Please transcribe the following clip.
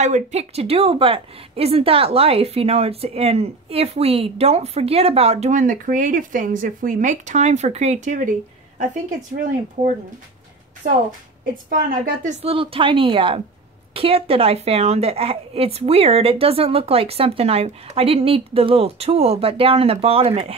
I would pick to do, but isn't that life? You know, and if we don't forget about doing the creative things, if we make time for creativity, I think it's really important. So it's fun. I've got this little tiny kit that I found that it's weird. It doesn't look like something I didn't need the little tool, but down in the bottom it